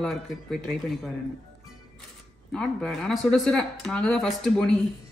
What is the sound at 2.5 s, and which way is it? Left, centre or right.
Speech, centre.